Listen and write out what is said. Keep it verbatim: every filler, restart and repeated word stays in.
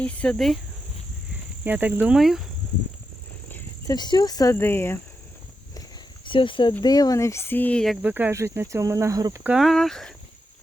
Сади, я так думаю. Це все сади. Все сади, вони всі, як би кажуть, на цьому на горбках.